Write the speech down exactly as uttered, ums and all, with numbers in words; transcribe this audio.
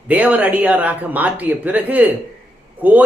தேவர் அடியாராக மாற்றிய பிறகு.